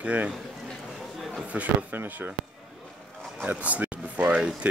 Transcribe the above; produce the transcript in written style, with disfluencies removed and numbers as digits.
Okay, official finisher. I had to sleep before I take.